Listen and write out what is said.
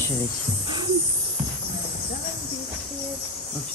Chérie.